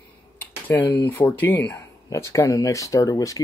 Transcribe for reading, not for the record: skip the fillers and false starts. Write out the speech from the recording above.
1014. That's kind of nice starter whiskey.